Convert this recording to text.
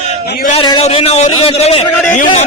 ನೀವ್ಯಾರು ಹೇಳೋರಿ? ನಾವು ಅವ್ರಿಗೆ ಹೇಳ್ತೇವೆ. ನೀವು.